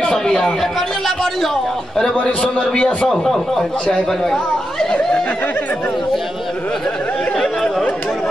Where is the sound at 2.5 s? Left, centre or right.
Left.